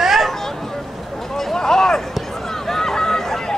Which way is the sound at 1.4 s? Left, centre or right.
Centre.